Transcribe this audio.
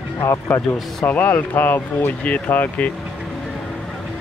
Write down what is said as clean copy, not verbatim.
आपका जो सवाल था वो ये था कि।